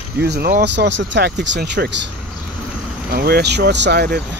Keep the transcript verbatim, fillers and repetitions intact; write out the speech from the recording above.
Using all sorts of tactics and tricks. And we're short-sighted.